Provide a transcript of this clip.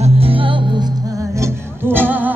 A buscar tu.